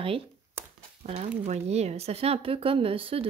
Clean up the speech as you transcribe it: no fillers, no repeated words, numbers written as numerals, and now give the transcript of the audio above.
Voilà, vous voyez, ça fait un peu comme ceux de